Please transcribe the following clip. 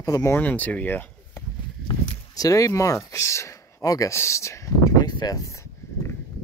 Of the morning to you. Today marks August 25th.